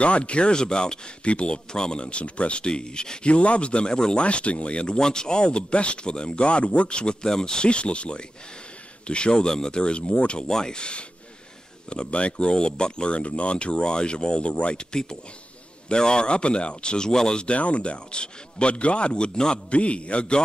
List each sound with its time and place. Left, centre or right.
0.0 s speech: left
0.6 s speech: left
1.2 s speech: left
3.3 s speech: left
4.9 s speech: left
7.2 s speech: left
10.5 s speech: left
17.1 s speech: centre
17.4 s speech: left
19.7 s speech: left